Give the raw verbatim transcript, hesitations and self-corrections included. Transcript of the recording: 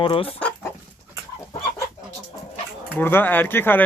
Horoz. Burada erkek.